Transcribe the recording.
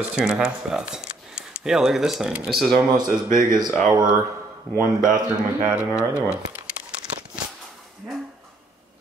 It's 2.5 baths. Yeah, look at this thing. This is almost as big as our one bathroom we had in our other one. Yeah.